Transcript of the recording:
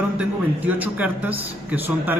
Tengo 28 cartas que son targets.